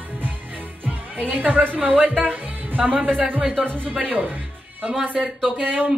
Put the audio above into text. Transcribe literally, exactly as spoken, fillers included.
En esta próxima vuelta vamos a empezar con el torso superior. Vamos a hacer toque de hombro.